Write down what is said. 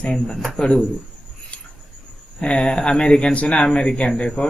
Assign பண்ணப்படுவது. American சொன்னால் American record.